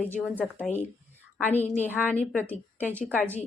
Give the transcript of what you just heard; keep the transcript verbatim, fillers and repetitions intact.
जीवन जगता येईल आणि नेहा आणि प्रतीक त्यांची काळजी.